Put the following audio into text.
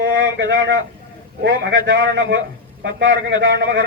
ஓம் கஜான ஓம் அகஜானன பத்மார்க்கம் கஜான.